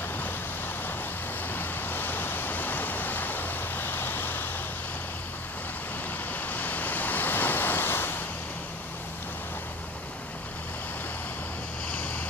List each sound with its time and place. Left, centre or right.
1.5 s vehicle: left
6.3 s waves: left